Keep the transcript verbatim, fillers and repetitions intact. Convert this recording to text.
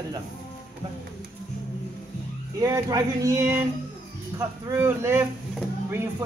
It up. Okay. Here, drive your knee in, cut through, lift, bring your foot.